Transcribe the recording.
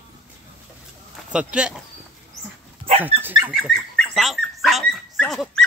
సచ్చే సచ్చే సావ్ సావ్ సావ్.